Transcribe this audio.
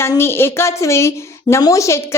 यांनी एकाच वेळी नमो शेतकरी.